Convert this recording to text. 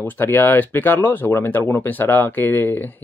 Me gustaría explicarlo, seguramente alguno pensará que